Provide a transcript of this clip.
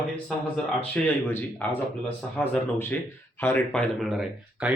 आहे 6800 ऐवजी आज आपल्याला 6900 हा रेट पाहायला मिळणार आहे. काही.